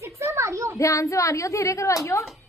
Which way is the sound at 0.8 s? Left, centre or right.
Left.